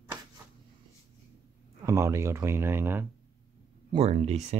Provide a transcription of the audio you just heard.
I'm Audio 2099. We're in December.